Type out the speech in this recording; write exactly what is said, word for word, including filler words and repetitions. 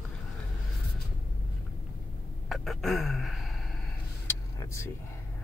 Let's see.